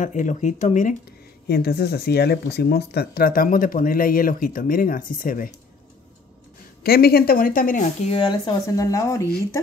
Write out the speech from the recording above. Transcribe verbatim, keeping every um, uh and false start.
El ojito, miren. Y entonces así ya le pusimos, tratamos de ponerle ahí el ojito. Miren, así se ve. Ok, mi gente bonita, miren, aquí yo ya le estaba haciendo en la orillita.